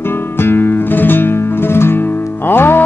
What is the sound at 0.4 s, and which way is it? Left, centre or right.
Music, left.